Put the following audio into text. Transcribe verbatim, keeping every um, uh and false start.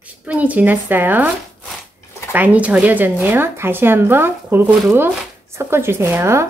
십 분이 지났어요. 많이 절여졌네요. 다시 한번 골고루 섞어주세요.